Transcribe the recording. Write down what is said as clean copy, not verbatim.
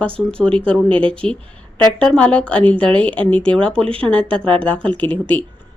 पासून चोरी करून नेल्याची ट्रॅक्टर मालक अनिल दळे यांनी देवळा पोलीस ठाण्यात तक्रार दाखल केली होती.